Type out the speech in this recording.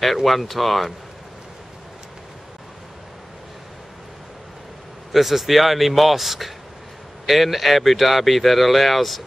At one time. This is the only mosque in Abu Dhabi that allows